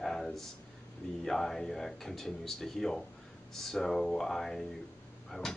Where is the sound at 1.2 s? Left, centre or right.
Centre.